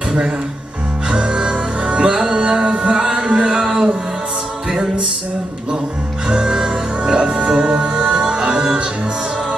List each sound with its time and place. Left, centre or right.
1.1 s music: right
3.6 s music: centre
6.2 s music: right
6.5 s music: right
7.2 s music: right